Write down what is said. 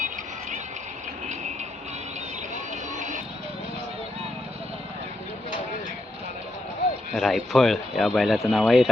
रायफळ या बैलाचं नाव आहे.